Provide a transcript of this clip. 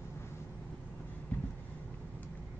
(no speech)